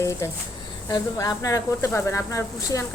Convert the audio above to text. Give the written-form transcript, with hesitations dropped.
এটাই আপনারা করতে পারবেন। আপনার কুশিয়ান।